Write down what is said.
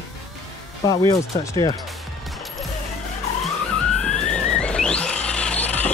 Back wheels touched here.